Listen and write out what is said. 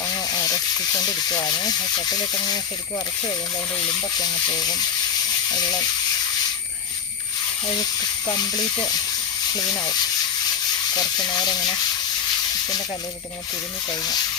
അങ്ങ് ഉരസിക്കൊണ്ടിരിക്കുവാണ്. ചട്ടിയിലിട്ടങ്ങ് ശരിക്കും ഉരച്ച് കഴിയുമ്പോൾ അതിന്റെ ഉളുമ്പൊക്കെ അങ്ങ് പോകും. അതിലുള്ള അത് കംപ്ലീറ്റ് ക്ലീനാവും. കുറച്ച് നേരം ഇങ്ങനെ ഉപ്പിന്റെ കല്ലിലിട്ടിങ്ങനെ തിരുമ്മി കഴിഞ്ഞാൽ.